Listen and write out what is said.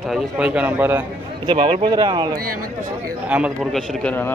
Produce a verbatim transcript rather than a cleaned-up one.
इस भाई का नंबर है। इतने बहावलपुर रहने वाले, अहमदपुर का शरीर रहना।